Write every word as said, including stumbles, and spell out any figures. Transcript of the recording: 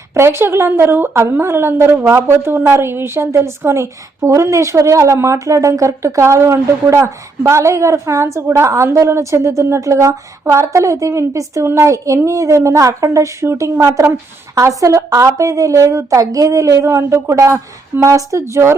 ప్రేక్షకులందరూ, అభిమానులందరూ వాపోతూ ఉన్నారు. ఈ విషయం తెలుసుకొని పురంధేశ్వరి అలా మాట్లాడడం కరెక్ట్ కాదు అంటూ కూడా బాలయ్య గారి ఫ్యాన్స్ కూడా ఆందోళన చెందుతున్నట్లుగా వార్తలు అయితే వినిపిస్తూ ఉన్నాయి. ఎన్ని ఏదేమైనా అఖండ షూటింగ్ మాత్రం అస్సలు ఆపేదే లేదు, తగ్గేదే లేదు అంటూ కూడా మస్తు జోరు.